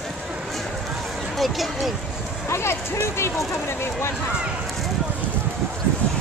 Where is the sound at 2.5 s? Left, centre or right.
Left.